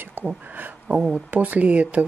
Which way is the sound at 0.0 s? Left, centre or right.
Right.